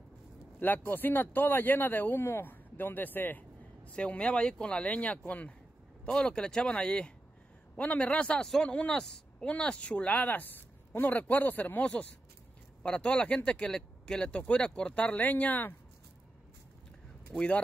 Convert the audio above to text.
La cocina toda llena de humo, de donde se humeaba ahí con la leña, con todo lo que le echaban allí. Bueno, mi raza, son unas chuladas, unos recuerdos hermosos para toda la gente que le tocó ir a cortar leña, cuidar.